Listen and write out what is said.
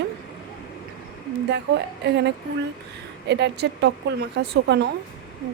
দেখো এখানে কুল, এটা হচ্ছে টক কুল মাখা শুকানো।